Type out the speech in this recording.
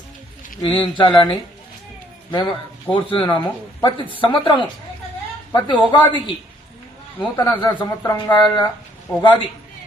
వినియోగించాలని మేము కోరుతున్నాము. ప్రతి సంవత్సరము ప్రతి ఉగాదికి నూతన సంవత్సరంగా ఉగాది.